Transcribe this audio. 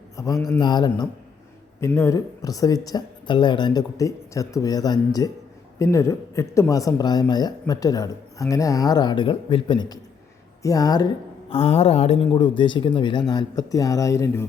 അപ്പം 4 എണ്ണം. പിന്നെ ഒരു പ്രസവിച്ച തള്ളയാട്, അതിന്റെ കുട്ടി ചത്തുപോയി, അത് 5. പിന്നെ ഒരു 8 മാസം പ്രായമായ മറ്റൊരാട്. അങ്ങനെ 6 ആടുകൾ വിൽപ്പനയ്ക്ക്. ഈ 6 ആടിനും കൂടി ഉദ്ദേശിക്കുന്ന വില 46,000 രൂപ.